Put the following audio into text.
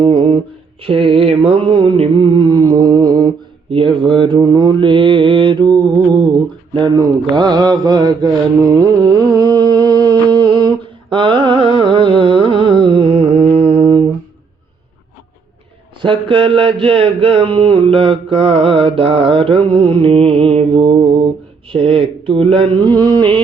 క్షేమము నిమ్ము, ఎవరును లేరు నను గావగను. ఆ సకల జగముల కాదారము నీవు, శక్తులన్నీ.